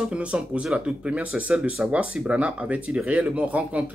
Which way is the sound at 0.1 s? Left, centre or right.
Centre.